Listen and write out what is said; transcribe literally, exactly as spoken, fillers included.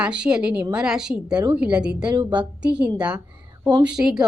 ರಾಶಿಯಲ್ಲಿ ನಿಮ್ಮ ರಾಶಿ ಇದ್ದರೂ ಇಲ್ಲದಿದ್ದರೂ ಭಕ್ತಿಯಿಂದ ಓಂ ಶ್ರೀ.